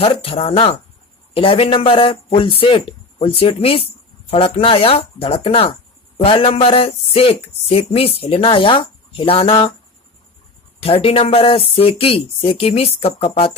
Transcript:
थरथराना। 11 number है पुलसेट, पुलसेट means फड़कना या धड़कना। 12 number है सेक, सेक मीन्स हिलना या हिलाना। 13 नंबर है सेकी, सेकी मीन्स कपकपाता।